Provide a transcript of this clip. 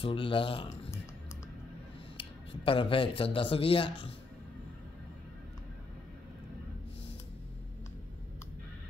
Sul parapetto è andato via.